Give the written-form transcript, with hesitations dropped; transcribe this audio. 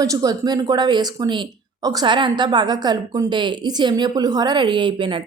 కొంచెం కొత్తిమీరని కూడా వేసుకుని ఒకసారి అంతా బాగా కలుపుకుంటే ఈ సేమియా పులిహోర రెడీ అయిపోయినట్టు.